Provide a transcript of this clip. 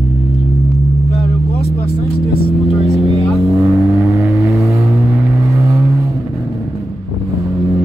Cara, eu gosto bastante desses motorzinhos EA.